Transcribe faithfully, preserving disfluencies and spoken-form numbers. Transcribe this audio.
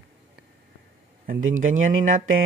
And then ganyanin natin.